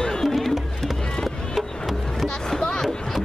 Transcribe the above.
That's spot.